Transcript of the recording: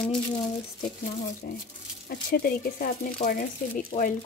जो है वो स्टिक ना हो जाए। अच्छे तरीके से आपने कॉर्नर से भी ऑयल।